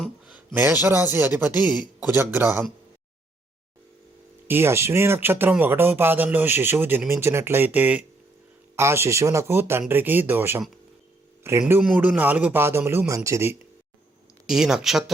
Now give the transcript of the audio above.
మేషరాశి అధిపతి కుజగ్రహం. ఈ అశ్విని నక్షత్రం 1వ పాదంలో శిశువు జన్మించినట్లయితే ఆ శిశువునకు తండ్రికి దోషం. 2, 3, 4 పాదములు మంచిది. ఈ నక్షత్రం.